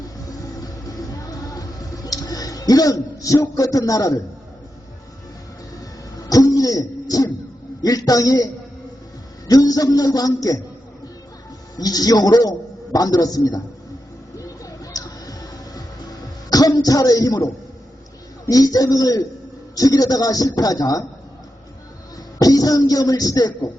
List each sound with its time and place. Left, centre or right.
0.3 s music: left
2.0 s a sound: left
3.5 s speech: left
6.2 s music: left
7.8 s speech: left
9.5 s speech: left
11.8 s a man's voice: left
14.3 s music: left
16.8 s speech: left
18.4 s speech: left
22.4 s speech: left